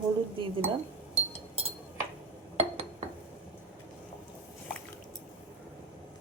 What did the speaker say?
হলুদ দিয়ে দিলাম।